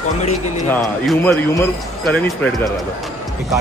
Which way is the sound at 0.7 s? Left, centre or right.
Centre.